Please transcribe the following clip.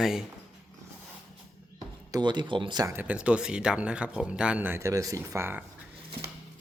ตัวที่ผมสั่งจะเป็นตัวสีดำนะครับผมด้านในจะเป็นสีฟ้า